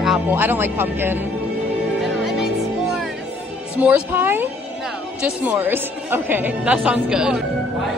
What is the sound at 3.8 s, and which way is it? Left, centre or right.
A woman's voice, centre.